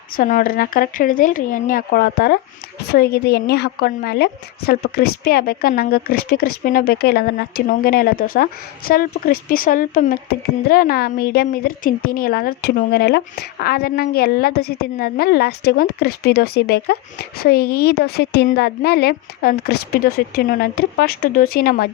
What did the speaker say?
So ನೋಡಿರಿ, ನಾ correct ಹೇಳಿದೆ ರೀ, ಎಣ್ಣೆ ಹಾಕ್ಕೊಳತ್ತಾರ. ಸೊ ಈಗ ಇದು ಎಣ್ಣೆ ಹಾಕ್ಕೊಂಡ್ಮೇಲೆ ಸ್ವಲ್ಪ ಕ್ರಿಸ್ಪಿ ಆಗ್ಬೇಕು. ನಂಗೆ ಕ್ರಿಸ್ಪಿ ಕ್ರಿಸ್ಪಿನೇ ಬೇಕು, ಇಲ್ಲಾಂದ್ರೆ ನಾ ತಿನ್ನೋಂಗೇ ಇಲ್ಲ ದೋಸೆ. ಸ್ವಲ್ಪ ಕ್ರಿಸ್ಪಿ ಸ್ವಲ್ಪ ಮೆತ್ತಗಿಂದ್ರೆ ನಾ ಮೀಡಿಯಮ್ ಇದ್ರೆ ತಿಂತೀನಿ, ಇಲ್ಲಾಂದ್ರೆ ತಿನ್ನೋಂಗೇ ಇಲ್ಲ. ಆದ್ರೆ ನಂಗೆ ಎಲ್ಲ ದೋಸೆ ತಿಂದಾದ್ಮೇಲೆ ಲಾಸ್ಟಿಗೆ ಒಂದು ಕ್ರಿಸ್ಪಿ ದೋಸೆ ಬೇಕು. ಸೊ ಈಗ ಈ ದೋಸೆ ತಿಂದಾದಮೇಲೆ ಒಂದು ಕ್ರಿಸ್ಪಿ ದೋಸೆ ತಿನ್ನೋಣಂತ್ರಿ. ಫಸ್ಟ್ ದೋಸೆ ನಮ್ಮ.